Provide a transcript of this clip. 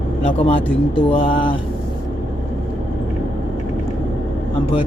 เราก็มาถึงตัว อำเภอ